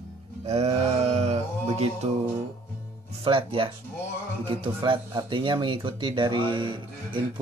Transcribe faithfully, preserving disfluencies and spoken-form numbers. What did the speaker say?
eh, begitu flat ya, begitu flat artinya mengikuti dari input.